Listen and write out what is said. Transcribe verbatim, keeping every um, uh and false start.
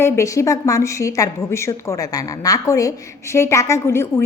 বেশিরভাগ মানুষই তার ভবিষ্যৎ করে দেয় না, না করে সেই টাকাগুলি উড়িয়ে।